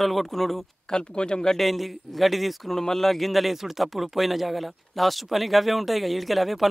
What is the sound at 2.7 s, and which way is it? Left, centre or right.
Speech, centre.